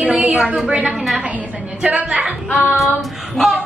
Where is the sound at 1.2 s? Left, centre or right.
Right.